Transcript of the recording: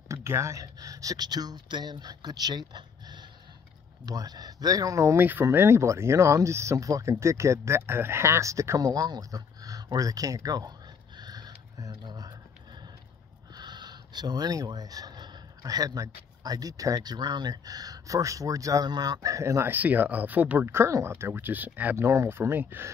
Big guy, 6'2", thin, good shape. But they don't know me from anybody. You know, I'm just some fucking dickhead that has to come along with them or they can't go. And so anyways, I had my ID tags around there. First words out of my mouth, and I see a full bird colonel out there, which is abnormal for me.